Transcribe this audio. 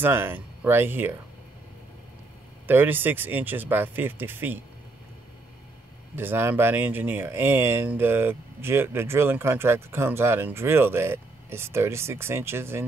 Design right here, 36 inches by 50 feet, designed by the engineer, and the drilling contractor comes out and drill that. It's 36 inches in.